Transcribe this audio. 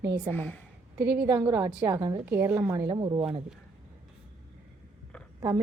நேசமணி. திருவிதாங்கூர் ஆட்சி அகன்று கேரள மாநிலம் உருவானது.